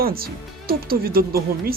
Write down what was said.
Тобто від одного місця.